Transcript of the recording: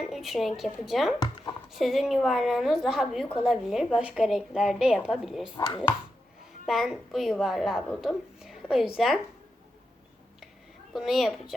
Üç renk yapacağım. Sizin yuvarlağınız daha büyük olabilir. Başka renklerde yapabilirsiniz. Ben bu yuvarlağı buldum. O yüzden bunu yapacağım.